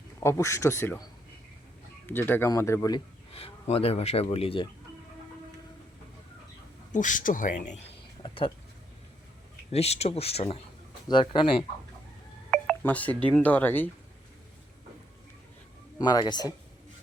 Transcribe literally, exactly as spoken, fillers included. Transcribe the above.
অপুষ্ট ছিল, যেটাকে আমাদের বলি, আমাদের ভাষায় বলি যে পুষ্ট হয়নি, অর্থাৎ হৃষ্টপুষ্ট নয়, যার কারণে মাছটি ডিম দেওয়ার আগেই মারা গেছে।